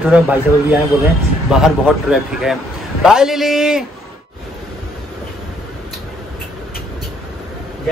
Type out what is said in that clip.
थोड़ा भाई साहब अभी आए, बोल रहे हैं बाहर बहुत ट्रैफिक है। Bye lily.